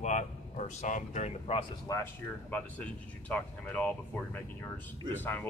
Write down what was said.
A lot or some during the process last year about decisions. Did you talk to him at all before you're making yours this time?